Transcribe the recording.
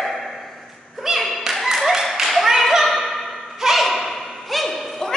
Come here. Come on, buddy. Orion, come. Hey. Hey. Orion.